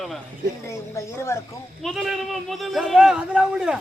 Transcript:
இன்று உங்கள் இருவருக்கும் முதலிரவு, முதல். அதெல்லாம் விடு.